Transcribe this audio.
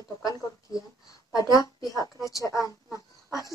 Menyebabkan kerugian pada pihak kerajaan. Nah, akhir.